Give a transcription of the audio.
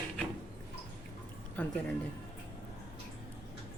అంతేనండి.